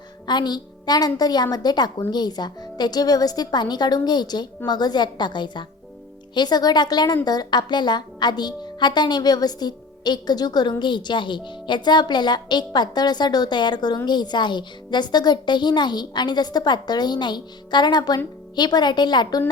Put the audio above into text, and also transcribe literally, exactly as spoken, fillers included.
आणि त्यानंतर यामध्ये टाकून घ्यायचा. त्याचे व्यवस्थित पाणी काढून घ्यायचे, मगच यात टाकायचा. हे सगळं टाकल्यानंतर आपल्याला आधी हाताने व्यवस्थित एकजीव करून घ्यायचे आहे. याचा आपल्याला एक पातळ असा डो तयार करून घ्यायचा आहे. जास्त घट्टही नाही आणि जास्त पातळही नाही, कारण आपण हे पराठे लाटून.